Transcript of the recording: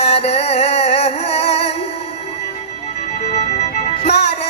เด้อ มาเด้